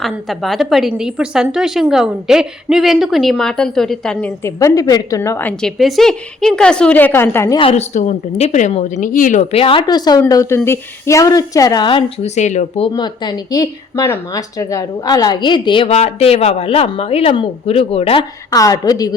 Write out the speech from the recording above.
అంత బాధపడింది. ఇప్పుడు సంతోషంగా ఉంటే నువ్వెందుకు నీ మాటలతోటి తన్ని ఇంత ఇబ్బంది పెడుతున్నావు అని చెప్పేసి ఇంకా సూర్యకాంతాన్ని అరుస్తూ ఉంటుంది ప్రమోదిని. ఈలోపే ఆటో సౌండ్ అవుతుంది. ఎవరు వచ్చారా అని చూసేలోపు మొత్తానికి మన మాస్టర్ గారు అలాగే దేవా వాళ్ళ అమ్మ ఇలా ముగ్గురు కూడా ఆటో దిగు.